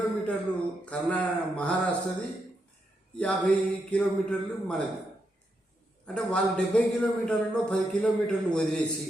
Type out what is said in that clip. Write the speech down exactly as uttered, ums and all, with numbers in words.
కిలోమీటర్లు కర్ణా మహారాష్ట్రది, యాభై కిలోమీటర్లు మనది. అంటే వాళ్ళు డెబ్బై కిలోమీటర్లలో పది కిలోమీటర్లు వదిలేసి.